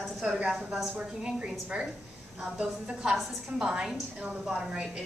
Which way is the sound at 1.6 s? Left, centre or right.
Right.